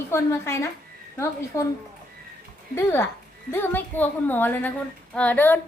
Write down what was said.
อีกคนมาใครนะนกอีกคน ดื้ออะดื้อไม่กลัวคุณหมอเลยนะคุณเดิน